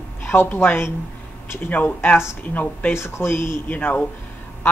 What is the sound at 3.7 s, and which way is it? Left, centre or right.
Speech, left.